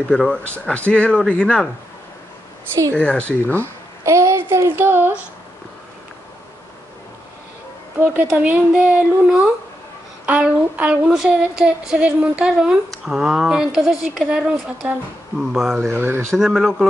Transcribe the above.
Pero así es el original. Sí. Es así, ¿no? Es del 2, porque también del 1 algunos se desmontaron. Ah. Y entonces sí quedaron fatal. Vale, a ver, enséñamelo.